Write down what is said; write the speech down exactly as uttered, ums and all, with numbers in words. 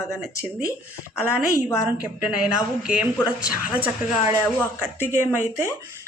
నచ్చింది. అలానే ఈ వారం కెప్టెన్ అయినావు, గేమ్ కూడా చాలా చక్కగా ఆడావు. ఆ కత్తి గేమ్ అయితే.